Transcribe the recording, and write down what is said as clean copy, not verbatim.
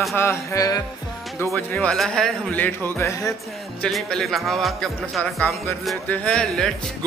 रहा है, 2 बजने वाला है, हम लेट हो गए हैं। चलिए पहले नहा वहा के अपना सारा काम कर लेते हैं। Let's go.